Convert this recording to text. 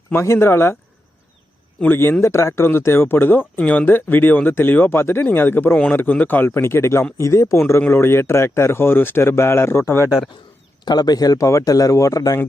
மஹிந்திராவில் உங்களுக்கு எந்த டிராக்டர் வந்து தேவைப்படுதோ நீங்கள் வந்து வீடியோ வந்து தெளிவாக பார்த்துட்டு நீங்கள் அதுக்கப்புறம் ஓனருக்கு வந்து கால் பண்ணி கேட்டுக்கலாம். இதே போன்ற உங்களுடைய tractor, harvester, baler, rotavator, கலப்பைகள், power tiller, water tank.